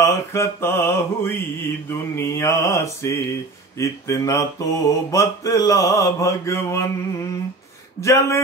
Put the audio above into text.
खता हुई दुनिया से, इतना तो बतला भगवन। जल।